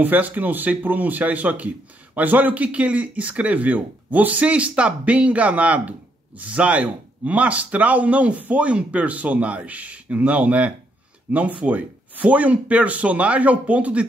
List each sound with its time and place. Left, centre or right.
0.0 s speech: right